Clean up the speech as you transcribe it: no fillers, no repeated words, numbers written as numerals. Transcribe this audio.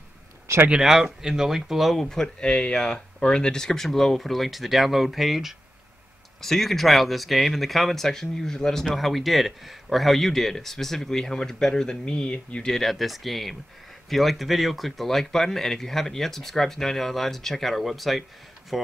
Check it out. In the link below, we'll put a, or in the description below, we'll put a link to the download page, so you can try out this game. In the comment section, you should let us know how we did, or how you did, specifically how much better than me you did at this game. If you liked the video, click the like button, and if you haven't yet, subscribe to 99 Lives and check out our website for